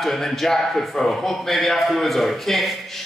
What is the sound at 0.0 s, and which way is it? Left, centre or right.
Speech, centre.